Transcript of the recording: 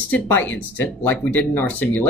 Instant by instant, like we did in our simulation.